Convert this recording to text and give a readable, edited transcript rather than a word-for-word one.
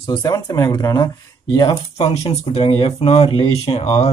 So seventh sum என்ன கொடுத்துருக்காங்கன்னா F functions கொடுத்துருக்காங்க. எஃப்னா ரிலேஷன் ஆர்.